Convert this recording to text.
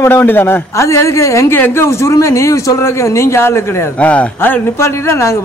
விட வேண்டியதானே? அது எதுக்கு? எங்க எங்க சுருமே நீ சொல்றதுக்கு நீங்க ஆளு கிடையாது. அது நிப்பாட்டிட்டா நாங்க.